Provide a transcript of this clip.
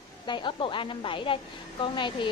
Đây Oppo A57 đây. Con này thì.